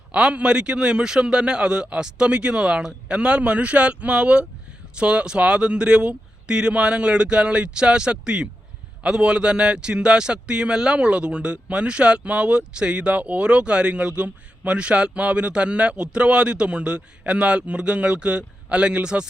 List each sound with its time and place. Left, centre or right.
0.1 s a man's voice: centre